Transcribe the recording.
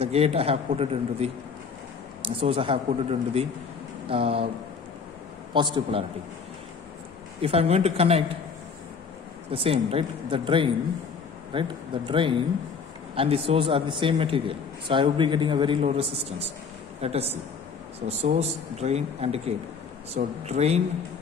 The gate I have put it into the source, I have put it into the positive polarity. If I'm going to connect the same, right, the drain, right, the drain and the source are the same material, so I will be getting a very low resistance. Let us see. So source, drain and gate. So drain